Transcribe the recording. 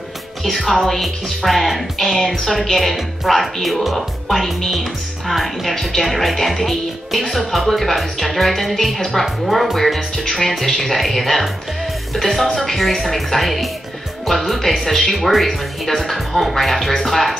His colleague, his friend, and sort of get a broad view of what he means in terms of gender identity. Being so public about his gender identity has brought more awareness to trans issues at A&M. But this also carries some anxiety. Guadalupe says she worries when he doesn't come home right after his class.